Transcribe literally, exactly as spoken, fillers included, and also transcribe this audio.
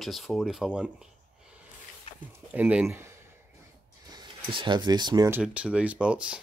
Just forward if I want. And then just have this mounted to these bolts.